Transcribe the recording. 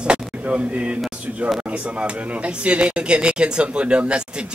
Prud'homme e nan studio a la ansanm avè nou. Actually, nou gen Nickenson Prud'homme nan studio.